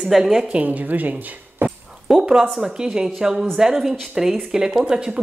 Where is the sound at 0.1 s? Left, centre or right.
Centre.